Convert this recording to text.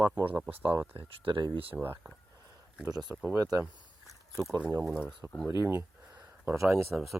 Смак можна поставити 4,8 легко. Дуже соковите, цукор в ньому на високому рівні, врожайність на високому.